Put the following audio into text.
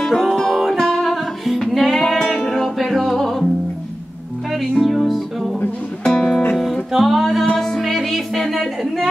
Negro pero cariñoso. Todos me dicen el